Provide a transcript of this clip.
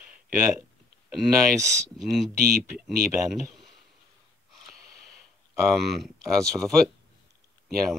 You got a nice deep knee bend. As for the foot, you know,